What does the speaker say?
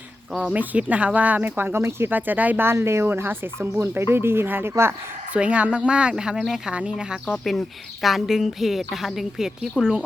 ก็ไม่คิดนะคะว่าแม่ควานก็ไม่คิดว่าจะได้บ้านเร็วนะคะ เสร็จสมบูรณ์ไปด้วยดีนะคะ เรียกว่าสวยงามมากๆนะคะแม่แม่ขานี่นะคะ ก็เป็นการดึงเพจนะคะ ดึงเพจที่คุณลุง